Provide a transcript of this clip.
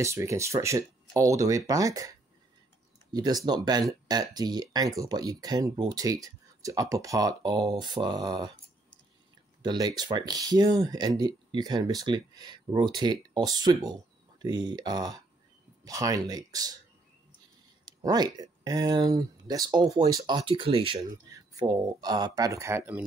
So you can stretch it all the way back. It does not bend at the ankle, but you can rotate the upper part of the legs right here, and you can basically rotate or swivel the hind legs. Right, and that's all for his articulation for Battlecat. I mean,